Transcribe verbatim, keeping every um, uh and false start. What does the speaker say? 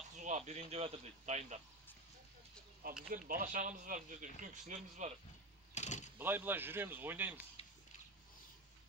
Жатқызуға берейін деп жатыр дейді дайындап. Ал біздер бала шағамыз бар, бұл жерде үлкен кісілеріміз бар. Былай былай жүреміз, ойнаймыз.